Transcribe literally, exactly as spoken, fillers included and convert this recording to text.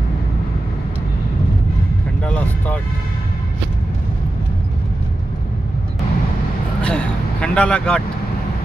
Khandala start, Khandala Ghat.